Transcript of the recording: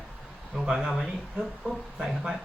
ลงก่อนก็เอามานี่ปึ๊บปุ๊บใส่เข้าไป